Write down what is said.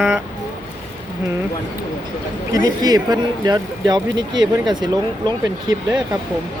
พี่นิกกี้เพิ่นเดี๋ยวพี่นิกกี้เพิ่นก็สิลงเป็นคลิปเด้อครับผม